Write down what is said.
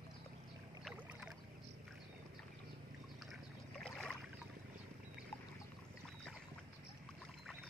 (no speech)